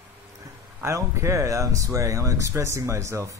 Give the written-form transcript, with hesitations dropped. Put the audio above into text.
I don't care that I'm swearing. I'm expressing myself.